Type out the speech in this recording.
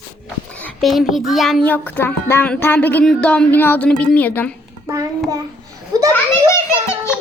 Benim hediyem yoktu. Ben Pembe Gül'ün doğum günü olduğunu bilmiyordum. Ben de. Bu da